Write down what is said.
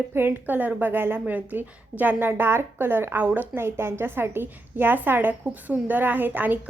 Faint colour बघायला मिळतील. ज्यांना डार्क कलर आवडत नाही त्यांच्यासाठी या साड्या खूप सुंदर आहेत आणि.